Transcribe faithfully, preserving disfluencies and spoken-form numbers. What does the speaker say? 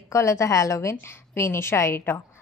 ഇക്കൊല്ലത്തെ ഹാലോവിൻ ഫിനിഷായി കേട്ടോ.